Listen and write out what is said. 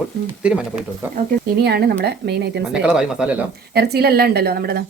ഇത്തിരി മഞ്ഞപ്പൊടി ഇട്ട് കൊടുക്കാം. ഓക്കെ, ഇനിയാണ് നമ്മുടെ മെയിൻ ഐറ്റംസ്. മഞ്ഞ കളറായി മസാല എല്ലാം. ഇറച്ചിയിലെല്ലാം ഉണ്ടല്ലോ നമ്മുടെ ദാ.